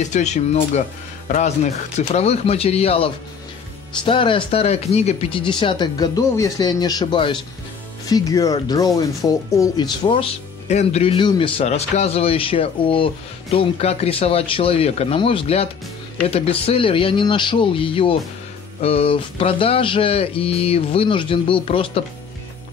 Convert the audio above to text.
Есть очень много разных цифровых материалов. Старая-старая книга 50-х годов, если я не ошибаюсь, Figure Drawing for All It's Worth Эндрю Люмиса, рассказывающая о том, как рисовать человека. На мой взгляд, это бестселлер. Я не нашел ее в продаже и вынужден был просто